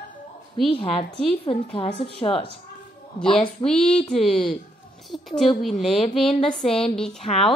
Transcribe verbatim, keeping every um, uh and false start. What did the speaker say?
We have different kinds of shirts. Yes, we do. Do we live in the same big house?